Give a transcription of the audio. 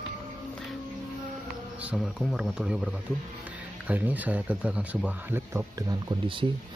Assalamualaikum warahmatullahi wabarakatuh. Kali ini saya kedatangan sebuah laptop dengan kondisi